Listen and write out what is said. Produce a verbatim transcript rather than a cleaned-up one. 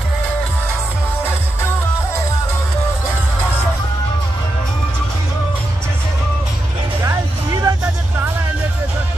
Event అయితే చాలా enjoy చేశారు.